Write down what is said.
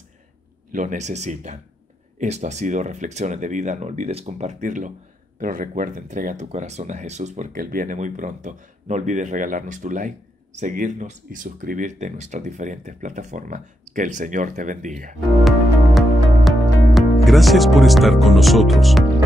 lo necesitan. Esto ha sido Reflexiones de Vida. No olvides compartirlo, pero recuerda, entrega tu corazón a Jesús porque Él viene muy pronto. No olvides regalarnos tu like, seguirnos y suscribirte en nuestras diferentes plataformas. Que el Señor te bendiga. Gracias por estar con nosotros.